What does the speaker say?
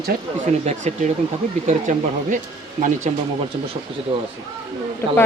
Side, পিছনে back সাইডটা এরকম থাকবে, ভিতরে চেম্বার হবে, মানি chamber, mobile chamber সব কিছু দেওয়া আছে।